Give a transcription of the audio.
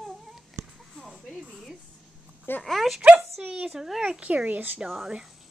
Oh, babies. Now, as you can see, he's a very curious dog.